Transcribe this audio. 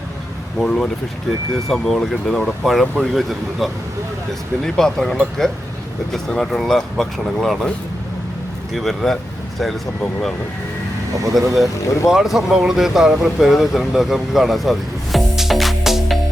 മുകളിൽ മറ്റേ fish cake സംഭവങ്ങളൊക്കെ ഉണ്ട്. നമ്മുടെ പഴം പുഴുങ്ങി വെച്ചിട്ടുണ്ട് കേട്ടോ. യെസ്, പിന്നെ ഈ പാത്രങ്ങളിലൊക്കെ വ്യത്യസ്തമായിട്ടുള്ള ഭക്ഷണങ്ങളാണ്, ഇവരുടെ സ്റ്റൈൽ സംഭവങ്ങളാണ്. അപ്പോൾ തന്നെ ദേ ഒരുപാട് സംഭവങ്ങൾ ദേ താഴെ പ്രിപ്പയർ ചെയ്ത് വെച്ചിട്ടുണ്ട്. അതൊക്കെ നമുക്ക് കാണാൻ സാധിക്കും.